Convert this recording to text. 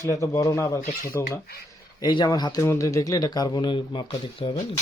এত বড় না, আবার এত ছোটও না। এই যে আমার হাতের মধ্যে দেখলে এটা কার্বনের মাপটা দেখতে পাবেন।